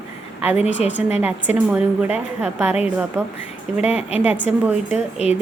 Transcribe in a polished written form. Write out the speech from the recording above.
അതിനുശേഷം എന്റെ അച്ഛനും മോനും കൂടെ പറയിടും. അപ്പം ഇവിടെ എന്റെ അച്ഛൻ പോയിട്ട് എഴുതി.